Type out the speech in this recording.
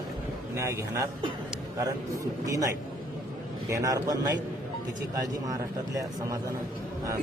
न्याय घेणार, कारण सुट्टी नाही, देणार पण नाही. त्याची काळजी महाराष्ट्रातल्या समाजानं.